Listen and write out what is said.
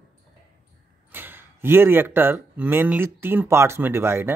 ये reactor mainly तीन parts में डिवाइड है।